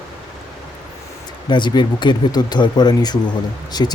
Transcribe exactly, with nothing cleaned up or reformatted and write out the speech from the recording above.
রাজীবের বুকের ভেতর ধড়ফড়ানি শুরু হলো। সে।